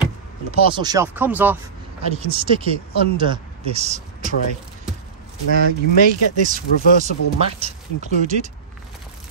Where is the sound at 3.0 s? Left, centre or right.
Centre.